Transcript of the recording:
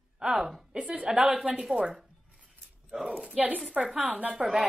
Oh, this is $1.24. Oh. Yeah, this is per pound, not per bag.